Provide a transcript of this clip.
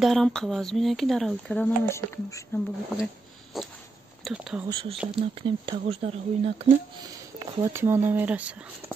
Дарам қавазмина, ки дара ҳуй карда намеша, ки мошина бибурем. То тағоша ждать накунем, тағош дара ҳуй накунем, қуввати ман намераса.